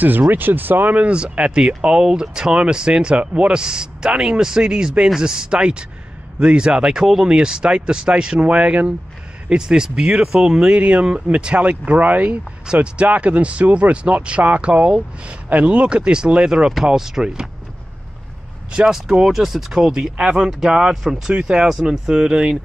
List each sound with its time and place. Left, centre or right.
0.0 s speech: right; by 10.7 s centre
10.7 s speech: right
18.7 s speech: centre
21.3 s speech: centre